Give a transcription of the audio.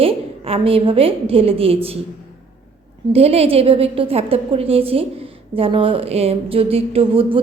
আমি এভাবে ঢেলে দিয়েছি। ঢেলে যে এভাবে একটু থ্যাপ থ্যাপ করে নিয়েছি, যেন যদি একটু ভূত ভূত।